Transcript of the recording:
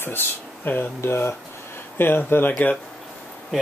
And yeah, then I got